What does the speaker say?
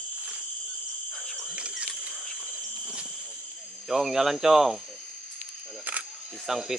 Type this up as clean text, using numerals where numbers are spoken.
Cong, jalan, Cong. Pisang, pisang.